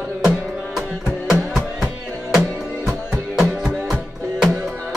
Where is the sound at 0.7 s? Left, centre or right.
Centre.